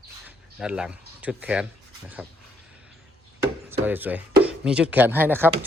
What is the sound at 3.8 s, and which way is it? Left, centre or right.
Speech, centre.